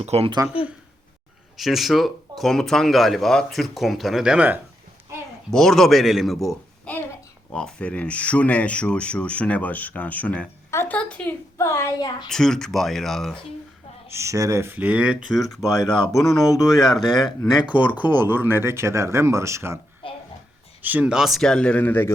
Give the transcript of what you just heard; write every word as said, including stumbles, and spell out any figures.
Komutan. Şimdi şu komutan galiba Türk komutanı, değil mi? Evet. Bordo bereli mi bu? Evet. Aferin. Şu ne şu şu şu ne başkan, şu ne? Atatürk bayrağı. Türk bayrağı. Şerefli Türk bayrağı. Bunun olduğu yerde ne korku olur ne de keder, değil mi Barışkan? Evet. Şimdi askerlerini de